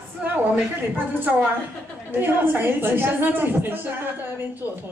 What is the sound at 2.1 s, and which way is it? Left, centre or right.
Speech, right.